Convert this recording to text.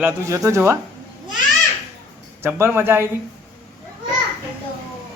તું જોતો જોવા, જબ્બર મજા આવી હતી.